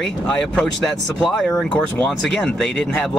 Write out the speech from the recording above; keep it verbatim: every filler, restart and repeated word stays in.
I approached that supplier, and of course, once again, they didn't have